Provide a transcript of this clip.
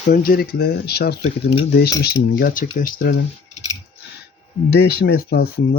Öncelikle şarj soketimizi değişim işlemini gerçekleştirelim. Değişim esnasında